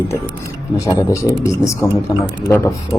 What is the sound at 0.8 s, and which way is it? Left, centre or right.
Speech, centre.